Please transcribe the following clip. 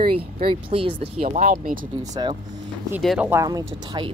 Very, very pleased that he allowed me to do so. He did allow me to tighten.